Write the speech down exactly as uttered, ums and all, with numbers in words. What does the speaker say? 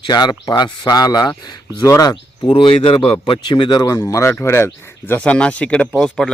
चार, पाच, सहाला जोरात पूर्व विदर्भ, पश्चिम विदर्भ, मराठवाड्यात जसा नाशिककडे पाऊस पडला.